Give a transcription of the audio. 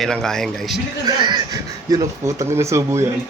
Kain lang kain, guys. Yun ang putang ina subo yan.